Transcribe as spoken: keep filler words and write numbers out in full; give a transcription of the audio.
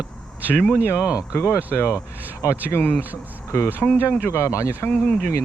질문이요, 그거였어요. 어, 지금 스- 그 성장주가 많이 상승 중인.